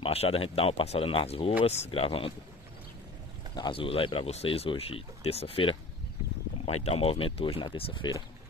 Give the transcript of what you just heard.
Mais tarde a gente dá uma passada nas ruas, gravando as ruas aí pra vocês hoje, terça-feira. Como vai estar o movimento hoje na terça-feira.